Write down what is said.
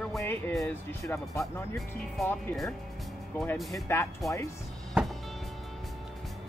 Way is you should have a button on your key fob here. Go ahead and hit that twice.